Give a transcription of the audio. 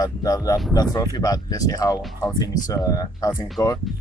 That trophy. But let's see how things go.